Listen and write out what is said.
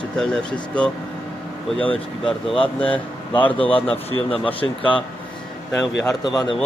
Czytelne wszystko. Podziałeczki bardzo ładne, bardzo ładna, przyjemna maszynka. Tak jak mówię, hartowane.